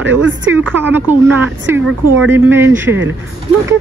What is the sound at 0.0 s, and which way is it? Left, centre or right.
Speech, right.